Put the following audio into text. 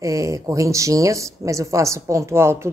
correntinhas, mas eu faço ponto alto.